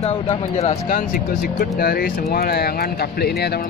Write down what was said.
Kita udah menjelaskan sikut-sikut dari semua layangan kaplik ini ya teman-teman.